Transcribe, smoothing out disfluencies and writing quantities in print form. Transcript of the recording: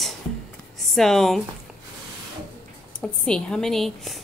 So let's see how many.